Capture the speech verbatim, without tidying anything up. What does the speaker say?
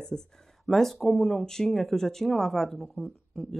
Mas como não tinha, que eu já tinha lavado no,